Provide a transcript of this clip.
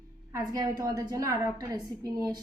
আজকে আমি তোমাদের জন্য আরও একটা রেসিপি নিয়ে।